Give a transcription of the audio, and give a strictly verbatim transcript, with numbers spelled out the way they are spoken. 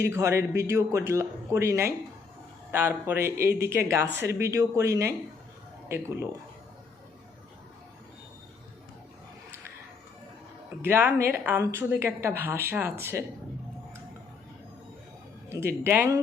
ঘরের ভিডিও করি নাই, তারপরে এইদিকে গাছের ভিডিও করি নাই। এগুলো গ্রামের আঞ্চলিক একটা ভাষা আছে যে ড্যাং।